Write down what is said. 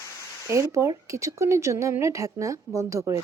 এরপর কিছুক্ষণের জন্য আমরা ঢাকনা বন্ধ করে।